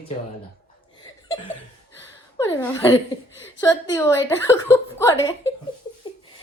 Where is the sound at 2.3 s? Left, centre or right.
Centre.